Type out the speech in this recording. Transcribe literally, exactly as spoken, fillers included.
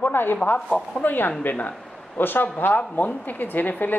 না, এ ভাব কখনোই আনবে না। ওসব ভাব মন থেকে ঝেড়ে ফেলে।